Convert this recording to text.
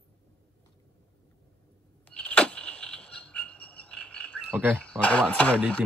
Ok, và các bạn sẽ phải đi tìm.